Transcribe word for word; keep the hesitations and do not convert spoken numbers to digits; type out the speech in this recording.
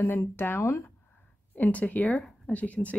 And then down into here, as you can see.